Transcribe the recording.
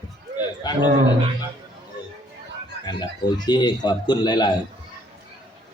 เออ ตั้งลง นั่นล่ะ โอเค ขอบคุณหลายๆ